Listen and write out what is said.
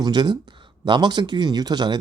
문제는 남학생끼리는 이웃하지 않아야.